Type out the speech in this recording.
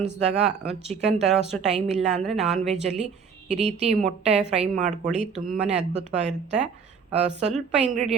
ಅನಿಸಿದಾಗ chicken ತರೋ ಅಷ್ಟು time ಇಲ್ಲ ಅಂದರೆ ನಾನ್ ವೆಜ್ಜಲ್ಲಿ ಈ ರೀತಿ ಮೊಟ್ಟೆ ಫ್ರೈ ಮಾಡ್ಕೊಳ್ಳಿ, ತುಂಬಾ ಅದ್ಭುತವಾಗಿರುತ್ತೆ. ಸ್ವಲ್ಪ ಇಂಗ್ರೀಡಿಯೆಂಟ್.